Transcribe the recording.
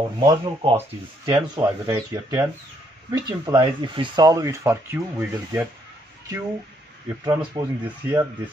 Our marginal cost is 10, so I will write here 10, which implies if we solve it for Q, we will get Q, if transposing this here, this